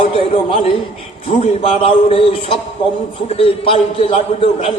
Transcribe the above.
এলো মানে ঝুড়ি বাড়াউড়ে সপ্তম সুরে পাইতে লাগিল।